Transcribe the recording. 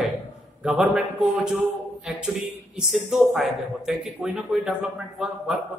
Government को जो actually इससे दो फायदे होते हैं कि कोई ना कोई डेवलपमेंट वर्क।